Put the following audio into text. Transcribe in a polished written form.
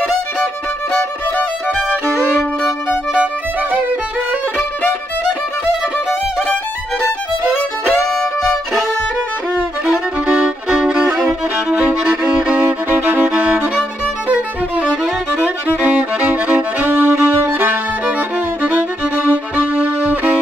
(no speech)